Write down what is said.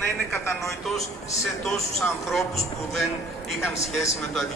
Να είναι κατανοητός σε τόσους ανθρώπους που δεν είχαν σχέση με το